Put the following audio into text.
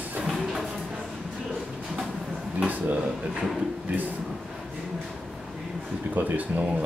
This is because there's no.